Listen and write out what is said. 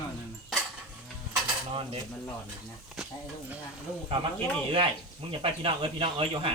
นั่นน่ะ นอนเด้ มันหลอนนะ ให้ลุงนะลุง เขามากินนี่เอ้ยมึงอย่าไปพี่น้องเอ้ยพี่น้องเอ้ยอยู่ห่า